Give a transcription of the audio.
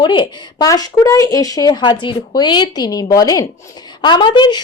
করে পাঁশকুড়ায় এসে হাজির হয়ে তিনি বলেন, আমাদের।